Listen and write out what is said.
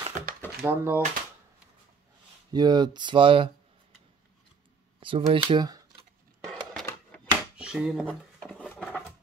Dann noch hier zwei so welche Schienen.